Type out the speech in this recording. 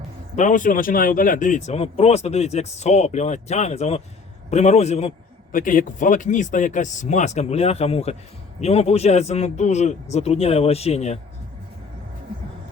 Та ось починаю удаляти, дивіться, воно просто, дивіться, як соплі, воно тягнеться, воно при морозі, воно таке, як волокніста якась смазка, бляха-муха. І воно, виходить, ну, дуже затрудняє вращення.